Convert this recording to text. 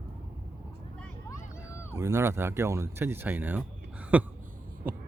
우리나라 대학교하고는 천지 차이네요.